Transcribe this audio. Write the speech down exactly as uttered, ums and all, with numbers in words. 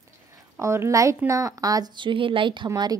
और लाइट ना आज जो है लाइट हमारे।